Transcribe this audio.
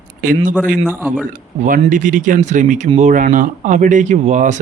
എന്ന് പറയുന്ന അവൾ വണ്ടി തിരിക്കാൻ ശ്രമിക്കുമ്പോഴാണ് അവിടേക്ക്.